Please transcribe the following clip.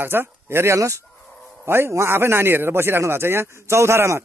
छ, हेरिहाल्नुहोस् है। उहाँ आफै नानी हेरेर बसिराख्नु भएको छ यहाँ चौथारामा।